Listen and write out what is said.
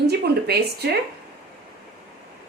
இஞ்சி பூண்டு பேஸ்ட்டு.